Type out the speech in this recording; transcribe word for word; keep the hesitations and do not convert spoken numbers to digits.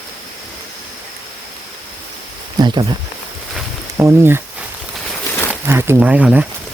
ไหนกลับแล้ว อ๋อนี่ไง หากิ่งไม้เขานะ